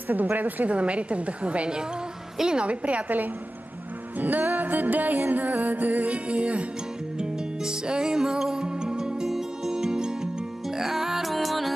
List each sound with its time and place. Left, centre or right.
0.1 s music: right
0.7 s a woman's voice: right
2.3 s a woman's voice: centre
2.6 s a woman's voice: right
4.2 s music: right
6.1 s a woman's voice: right
7.2 s music: right; by 11.7 s centre